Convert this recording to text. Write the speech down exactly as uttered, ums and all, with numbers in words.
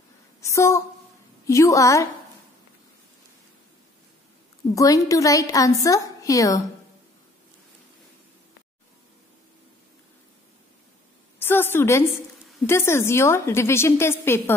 So you are going to write answer here. So students, this is your revision test paper.